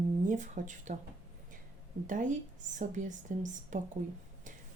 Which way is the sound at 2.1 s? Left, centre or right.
Right.